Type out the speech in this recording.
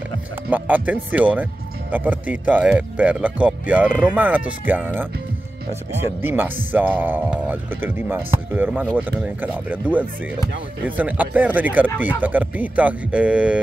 Ma attenzione, la partita è per la coppia romana-toscana, penso che sia di Massa, il giocatore di Massa, il giocatore romano, volta prendere in Calabria, 2-0. Edizione aperta di Carpita. Carpita.